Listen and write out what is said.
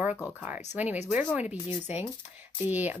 Oracle cards. So anyways, we're going to be using the